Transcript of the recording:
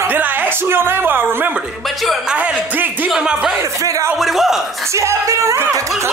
Did I ask you your name or I remembered it? But you remembered. I had to dig deep in my brain to figure out what it was. She haven't been around.